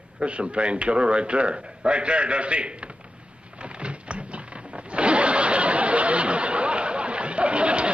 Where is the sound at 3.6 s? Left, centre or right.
Right.